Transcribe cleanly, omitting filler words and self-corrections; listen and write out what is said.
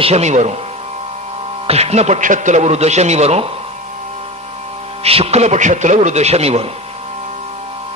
தசமி வரும். கிருஷ்ணபட்சத்துல ஒரு தசமி வரும், சுக்லபட்சத்துல ஒரு தசமி வரும்.